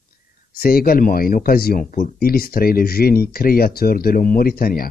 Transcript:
C'est également une occasion pour illustrer le génie créateur de l'homme mauritanien.